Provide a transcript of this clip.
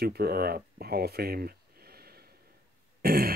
Super or a Hall of Fame.